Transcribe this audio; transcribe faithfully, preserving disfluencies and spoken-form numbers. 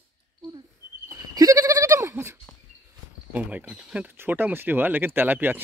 खींचो खींचो खींचो। ओ my God, तो छोटा मछली हुआ लेकिन तेलापिया।